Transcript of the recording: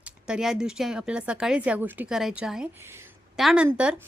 तर या दिवशी आपल्याला सकाळीच या गोष्टी करायच्या आहे. त्यानंतर.